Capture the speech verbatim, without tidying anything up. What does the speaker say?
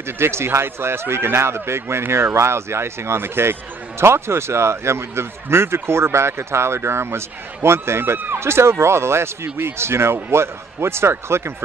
To Dixie Heights last week, and now the big win here at Riles, the icing on the cake. Talk to us. Uh, I mean, the move to quarterback at Tyler Durham was one thing, but just overall the last few weeks, you know, what what started clicking for